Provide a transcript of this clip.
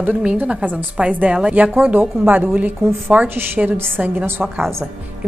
Dormindo na casa dos pais dela e acordou com um barulho e com um forte cheiro de sangue na sua casa. E